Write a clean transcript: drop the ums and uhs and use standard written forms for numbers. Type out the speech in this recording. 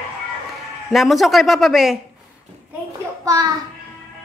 Namon sa kay Papa be. Thank you pa.